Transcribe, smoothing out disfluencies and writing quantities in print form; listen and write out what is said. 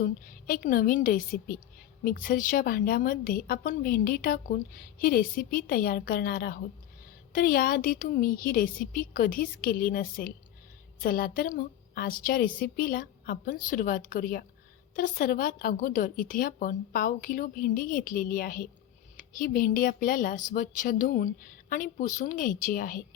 एक नवीन रेसिपी. मिक्सरच्या भांड्यामध्ये आपण भेंडी टाकून ही रेसिपी तयार करणार आहोत. तर याआधी तुम्ही ही रेसिपी कधीच केली नसेल. चला तर मग आजच्या रेसिपीला आपण सुरुवात करूया. तर सर्वात अगोदर इथे आपण पाव किलो भेंडी घेतलेली आहे. ही भेंडी आपल्याला स्वच्छ धुवून आणि पुसून घ्यायची आहे.